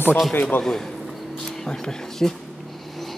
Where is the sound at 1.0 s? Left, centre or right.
Centre.